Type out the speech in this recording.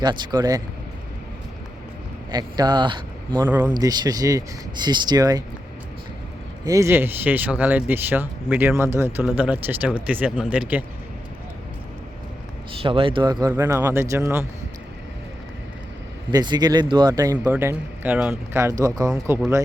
কাজ করে, একটা মনোরম দৃশ্য সৃষ্টি হয়। এই যে সেই সকালের দৃশ্য ভিডিওর মাধ্যমে তুলে ধরার চেষ্টা করতেছি আপনাদেরকে। সবাই দোয়া করবেন আমাদের জন্য। বেসিক্যালি দোয়াটা ইম্পর্টেন্ট, কারণ কার দোয়া কখন কবুল হয়।